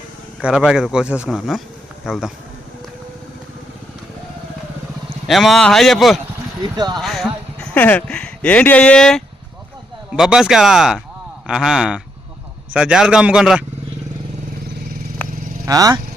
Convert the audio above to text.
కర్రపాకు అయితే కోసేసుకున్నాను, వెళ్దాం. ఏమా హాయ్ చెప్పు. ఏంటి అయ్యి బొబ్బాస్కారా? ఆహా సరే, జాగ్రత్తగా అమ్ముకోండి రా.